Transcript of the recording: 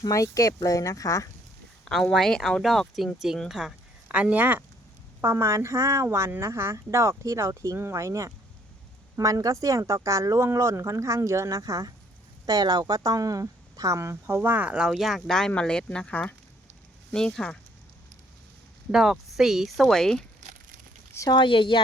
ไม่เก็บเลยนะคะ เอาไว้เอาดอกจริงๆค่ะ อันเนี้ย ประมาณ 5 วันนะคะ ดอกที่เราทิ้งไว้เนี่ย มันก็เสี่ยงต่อการร่วงหล่นค่อนข้างเยอะนะคะ แต่เราก็ต้องทำเพราะว่าเราอยากได้เมล็ดนะคะ นี่ค่ะ ดอกสีสวย ช่อใหญ่ๆ